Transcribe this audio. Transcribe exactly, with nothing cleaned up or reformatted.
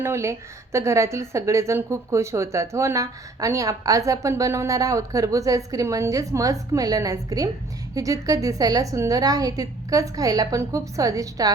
बनवले तर घरातील सगळेजण खूप खुश होतात, हो ना? आणि आज आपण बनवणार आहोत खरबूज आईस्क्रीम म्हणजेच Musk melon ice cream. हे जितकं दिसायला सुंदर आहे तितकंच खायला पण खूप स्वादिष्ट आहे.